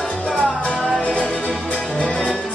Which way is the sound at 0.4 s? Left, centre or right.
Left.